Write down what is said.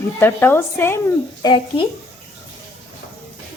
ভিতরটাও same একই।